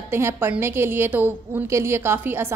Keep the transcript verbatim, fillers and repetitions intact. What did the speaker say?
हैं पढ़ने के लिए, तो उनके लिए काफ़ी आसान।